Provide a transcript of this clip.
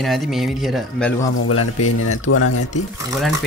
ඇති මේ විදිහට බැලුවාම ඔයගොල්ලන්ට පේන්නේ නැතුව නම් ඇති. ඔයගොල්ලන්ට.